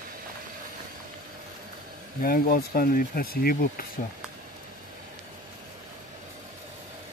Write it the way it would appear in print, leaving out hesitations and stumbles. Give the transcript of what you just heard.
Yangi oziqani past yeb bo'pti.